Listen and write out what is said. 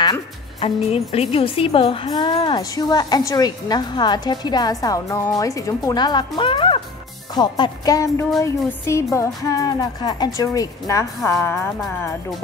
อันนี้ลิปยูซี่เบอร์ 5 ชื่อว่า Angelic นะคะ เทพธิดาสาวน้อย สีชมพูน่ารักมาก ขอปัดแก้มด้วยยูซี่เบอร์ 5 นะคะ Angelic นะคะ มาดู